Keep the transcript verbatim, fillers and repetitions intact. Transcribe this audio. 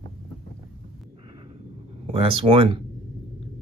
Last one.